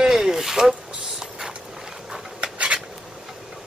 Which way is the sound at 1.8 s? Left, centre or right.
Centre.